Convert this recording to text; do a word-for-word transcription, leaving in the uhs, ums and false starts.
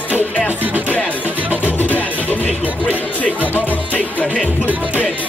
Dope ass to the baddest. Of all the baddest, the maker, breaker, taker. I wanna take the head, put it to bed.